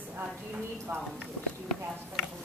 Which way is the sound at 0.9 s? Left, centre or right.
Right.